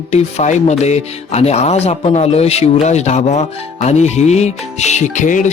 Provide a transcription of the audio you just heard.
5मध्ये आणि आज आपण आलोय शिवराज ढाबा आणि ही शिखेड.